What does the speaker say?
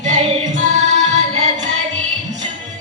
മാല ധരിച്ചു.